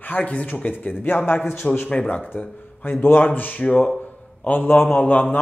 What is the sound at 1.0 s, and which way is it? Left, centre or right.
Speech, left.